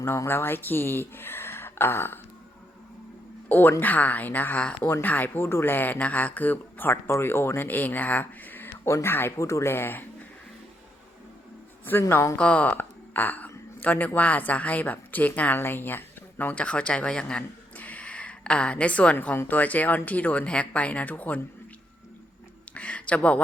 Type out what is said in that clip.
น้องแล้วให้คีย์ โอนถ่ายนะคะ โอนถ่ายผู้ดูแลนะคะ คือ portfolio นั่นเองนะคะ โอนถ่ายผู้ดูแล ซึ่งน้องก็นึกว่าจะให้แบบเช็คงานอะไรเงี้ย น้องจะเข้าใจว่าอย่างนั้น ในส่วนของตัวเจออนที่โดนแฮ็กไปนะทุกคน จะบอกว่า